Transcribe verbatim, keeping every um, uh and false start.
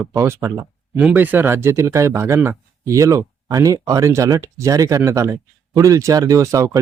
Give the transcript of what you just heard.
पाऊस पडला. मुंबईसह राज्यातील काही भागांना येलो आणि ऑरेंज अलर्ट जारी करण्यात आलाय. पुढील चार दिवस अवकाळी.